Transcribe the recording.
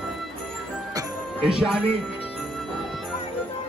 Ishani.